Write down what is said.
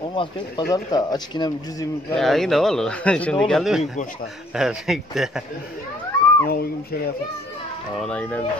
Olmaz pek pazarlık da açık yine cüzi miktar. Ya yine olur. Şimdi geldi mi? Büyük boşta. Perfect. Ona uygun bir şeyler yaparız. Ona yine bir